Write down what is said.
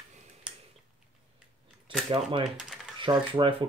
Took out my Sharps rifle.